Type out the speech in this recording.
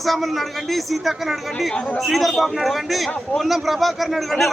సాములను అడగండి, సీతక్కను అడగండి, శ్రీధర్ బాబుని అడగండి, పొన్నం ప్రభాకర్ని అడగండి.